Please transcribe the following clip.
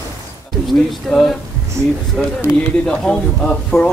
We've created a home for